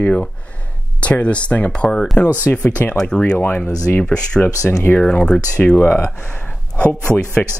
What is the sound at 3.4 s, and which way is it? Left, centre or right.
Speech, left.